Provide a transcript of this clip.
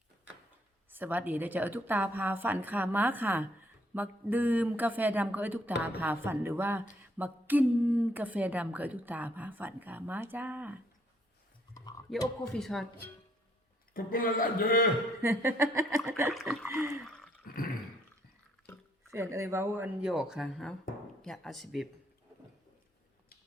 สวัสดีเด้อจ้าเอ้ยตุ๊กตาพาฝันค่ะมาค่ะ มาดื่มกาแฟดำกับเอ้ยตุ๊กตาพาฝันหรือว่ามากินกาแฟดำกับเอ้ยตุ๊กตาพาฝันค่ะมาจ้า Je op koffie, schat. ขอบคุณละเด้อ แฟนเอ้ยเว้าอันหยอกค่ะเอาอย่าอาสิบิบ